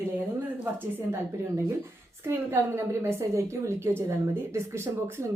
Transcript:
ഇതിലേതെങ്കിലും നിങ്ങൾക്ക് പർച്ചേസ് ചെയ്യാൻ താല്പര്യമുണ്ടെങ്കിൽ സ്ക്രീനിൽ കാണുന്ന നമ്പറിൽ മെസ്സേജ് അയക്കുകയോ വിളിക്കുകയോ ചെയ്താൽ മതി. ഡിസ്ക്രിപ്ഷൻ ബോക്സിൽ.